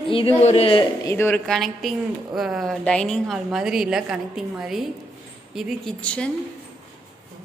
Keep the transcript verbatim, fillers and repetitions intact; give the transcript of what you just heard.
இது ஒரு இது ஒரு connecting dining hall மாதிரி இல்லை, கனெக்டிங் மாதிரி. இது கிச்சன்.